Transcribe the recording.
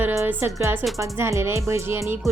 तर सगळा स्वयंपाक झालेला आहे. भजी आणि.